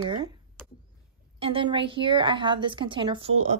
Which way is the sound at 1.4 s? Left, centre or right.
Centre.